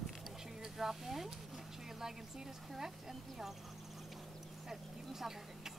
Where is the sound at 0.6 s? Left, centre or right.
Centre.